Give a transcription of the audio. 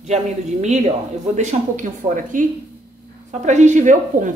De amido de milho, ó. Eu vou deixar um pouquinho fora aqui, só pra gente ver o ponto.